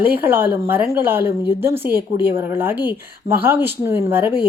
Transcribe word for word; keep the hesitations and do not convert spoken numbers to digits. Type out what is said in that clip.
மலைகளாலும் மரங்களாலும் யுத்தம் செய்யக்கூடியவர்களாகி மகாவிஷ்ணுவின் வரவை.